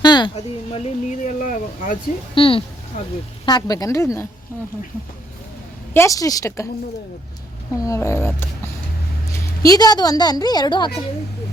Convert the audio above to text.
ಅದು ಮಲ್ಲಿ ನೀರು ಎಲ್ಲ ಹಾಚಿ ಹಾಕ್ಬೇಕು. ಹಾಕ್ಬೇಕನ್ರಿ ಇದನ್ನ? ಹ್ಞೂ ಹ್ಞೂ ಹ್ಞೂ ಎಷ್ಟು ಇಷ್ಟಕ್ಕೆ? 350. 350. ಇದು ಅದು ಒಂದ ಅನ್ರಿ? ಎರಡು ಹಾಕ.